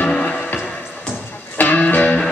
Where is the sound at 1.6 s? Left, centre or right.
Left.